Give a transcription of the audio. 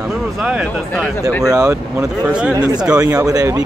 Where was I at that time? That we're out. One of the first evenings going out with AOB.